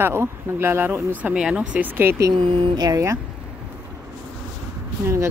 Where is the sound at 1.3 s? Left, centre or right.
Centre.